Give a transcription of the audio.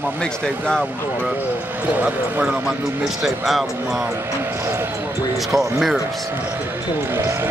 My mixtape album, bro. I'm working on my new mixtape album. It's called Mirrors.